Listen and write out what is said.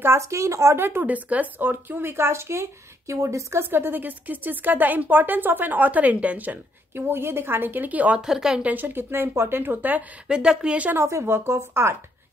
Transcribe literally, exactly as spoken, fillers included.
विकास के in order to discuss, और क्यों विकास के, कि वो डिस्कस करते थे किस किस चीज का, the importance of an author intention, कि वो ये दिखाने के लिए कि ऑथर का इंटेंशन कितना इंपॉर्टेंट होता है with the creation of a work of art।